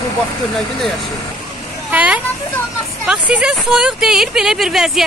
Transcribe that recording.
Bu bax gör nə günə yaşayır. Hə? Bax sizə soyuq deyil, belə bir vəziyyət.